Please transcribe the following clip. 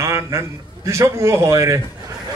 Na Bishop ũhoere.